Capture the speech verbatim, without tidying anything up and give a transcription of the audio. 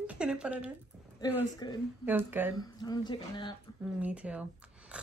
Can I put it in? It was good. It was good. I'm gonna take a nap. Me too.